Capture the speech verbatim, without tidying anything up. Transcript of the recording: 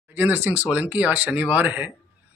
राजेंद्र सिंह सोलंकी। आज शनिवार है।